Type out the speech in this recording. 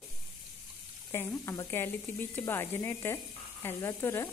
දැන් අඹ කෑලි තිබිච්ච භාජනයට ඇල් වතුර.